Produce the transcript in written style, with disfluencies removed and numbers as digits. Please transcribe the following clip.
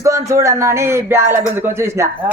చూడన్నా అని బ్యాగ్ల గుంజుకొని చూసిన.